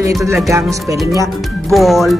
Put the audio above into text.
Ito talaga ang spelling niya, ball.